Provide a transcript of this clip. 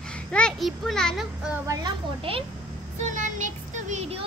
நான் இப்போ நான் வெள்ளம் போட்டேன். ஸோ நான் நெக்ஸ்ட் வீடியோ.